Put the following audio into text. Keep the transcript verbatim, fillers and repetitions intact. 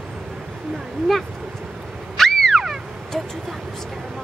No, nothing. Ah! Don't do that, you scare.